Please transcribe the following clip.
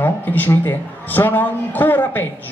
che dicevi te, sono ancora peggio.